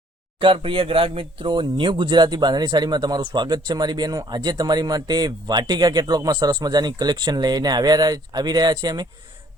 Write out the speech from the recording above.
નમસ્કાર પ્રિય ગ્રાહક મિત્રો, ન્યૂ ગુજરાતી બાંધણી સાડીમાં તમારું સ્વાગત છે મારી બહેનો. આજે તમારી માટે વાટિકા કેટલોગમાં સરસ મજાની કલેક્શન લઈને આવી રહ્યા છે અમે.